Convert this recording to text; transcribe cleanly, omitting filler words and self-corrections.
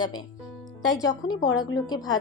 যাবে। তাই যখনই বড়াগুলোকে।